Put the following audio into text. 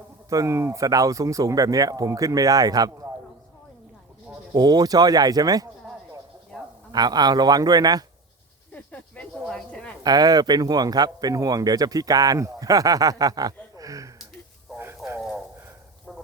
ต้นสะเดาสูงๆแบบเนี้ยผมขึ้นไม่ได้ครับ โอ้โหช่อใหญ่ใช่ไหมเอาระวังด้วยนะ เป็นห่วงใช่ไหม เออ เป็นห่วงครับ เป็นห่วงเดี๋ยวจะพิการ